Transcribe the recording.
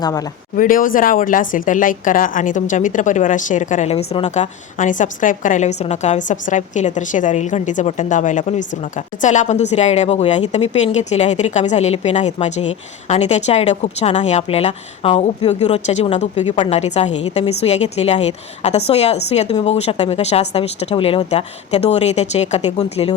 आम्हाला. व्हिडिओ जर आवडला असेल तर लाईक करा आणि तुमच्या मित्रपरिवारात शेअर करायला विसरू नका आणि सबस्क्राईब करायला विसरू नका. सबस्क्राईब केलं तर शेजारील घंटीचं बटन दाबायला पण विसरू नका. चला, आपण दुसरी आयडिया बघूया. इथं मी पेन घेतलेले आहेत, रिकामी झालेले पेन आहेत माझे हे आणि त्याची आयडिया खूप छान आहे, आपल्याला उपयोगी, रोजच्या जीवनात उपयोगी पडणारीच आहे. इथं मी सुया घेतलेल्या आहेत. आता सुया तुम्ही बघू शकता, मी कशा अस्ताव्यस्त ठेवलेल्या होत्या. त्या दोरे त्याचे एका ते गुंतलेले.